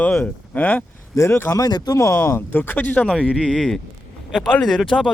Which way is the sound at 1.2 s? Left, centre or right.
Left.